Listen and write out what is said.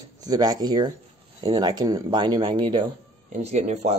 Through the back of here, and then I can buy a new magneto and just get new fly.